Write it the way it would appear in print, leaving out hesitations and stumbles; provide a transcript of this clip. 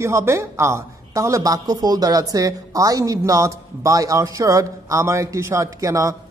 কি হবে? আ। তাহলে বাক্যফল দাঁড়াচ্ছে, I need not buy a shirt, আমার একটি শার্ট কেনা।